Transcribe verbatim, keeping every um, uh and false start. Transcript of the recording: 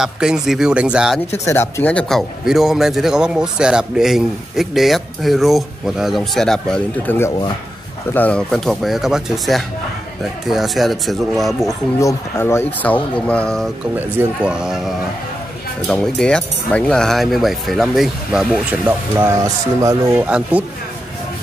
Kênh review đánh giá những chiếc xe đạp chính hãng nhập khẩu. Video hôm nay giới thiệu các bác mẫu xe đạp địa hình ích đê ét Hero, một dòng xe đạp đến từ thương hiệu rất là quen thuộc với các bác chơi xe. Đấy, thì xe được sử dụng bộ khung nhôm alloy ích sáu, nhôm công nghệ riêng của dòng ích đê ét, bánh là hai mươi bảy phẩy năm inch và bộ chuyển động là Shimano Altus.